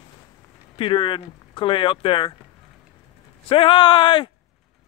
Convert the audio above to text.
Peter and Kalei up there. Say hi!